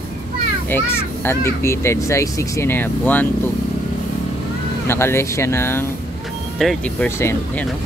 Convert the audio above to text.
X Undefeated, size 6.5, 1, 2. Nakaless siya ng 30%. Yan, no?